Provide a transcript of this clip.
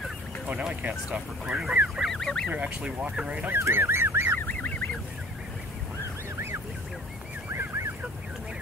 Oh, now I can't stop recording. They're actually walking right up to it.